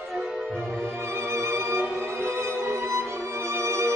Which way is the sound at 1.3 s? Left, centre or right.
Right.